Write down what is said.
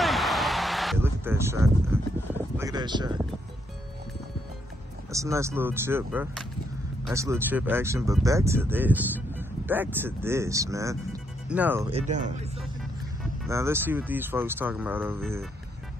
Look at that shot, man. Look at that shot. That's a nice little chip, bro. Nice little chip action, but back to this. Back to this, man. No, it don't. Now, let's see what these folks talking about over here.